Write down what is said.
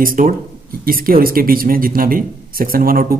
Stored इसके और इसके बीच में जितना भी सेक्शन 1 और 2।